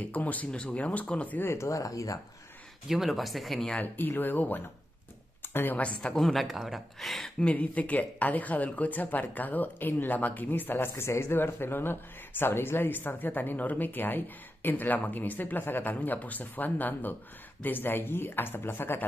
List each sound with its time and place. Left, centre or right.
0.1 s speech: left
1.4 s speech: left
2.9 s speech: centre
3.8 s speech: left
5.5 s speech: left
5.8 s speech: left
6.1 s speech: centre
7.5 s speech: left
11.1 s speech: left